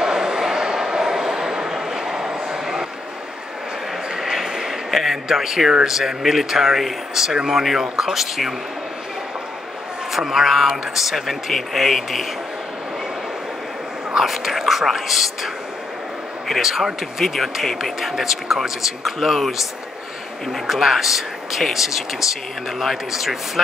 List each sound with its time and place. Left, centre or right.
0.0 s a sound: centre
4.2 s a sound: centre
4.9 s speech: centre
10.1 s speech: centre
14.1 s speech: centre
20.6 s speech: centre